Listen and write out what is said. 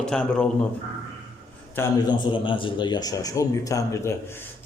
Təmir olunub. Təmirdən sonra mənzildə yaşayış olmayıb, təmirdə.